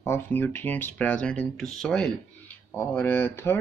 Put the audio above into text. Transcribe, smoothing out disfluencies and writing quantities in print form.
Of nutrients present into soil. और third.